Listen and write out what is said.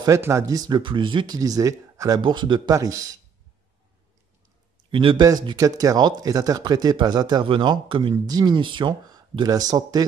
Fait l'indice le plus utilisé à la Bourse de Paris. Une baisse du CAC 40 est interprétée par les intervenants comme une diminution de la santé.